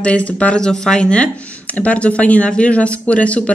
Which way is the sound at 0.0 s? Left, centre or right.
Centre.